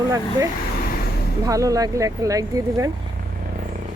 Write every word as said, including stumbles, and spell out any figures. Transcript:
লাগবে। ভালো লাগলে একটা লাইক দিয়ে দিবেন।